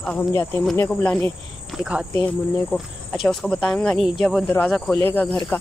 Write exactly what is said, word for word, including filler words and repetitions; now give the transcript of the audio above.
अब हम जाते हैं मुन्ने को बुलाने, दिखाते हैं मुन्ने को। अच्छा उसको बताऊंगा नहीं, जब वो दरवाज़ा खोलेगा घर का।